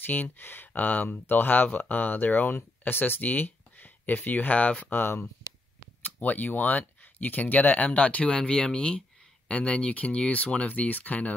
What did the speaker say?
They'll have their own SSD. If you have what you want, you can get a M.2 NVMe, and then you can use one of these kind